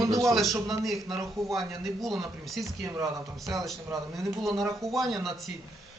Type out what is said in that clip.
Рекомендували, щоб на них нарахування не було, наприклад, сільським радам, там, селищним радам, не було нарахування на ці.